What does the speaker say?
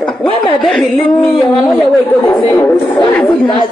When my baby leave me here, I no hear where e go dey say, When I go the house.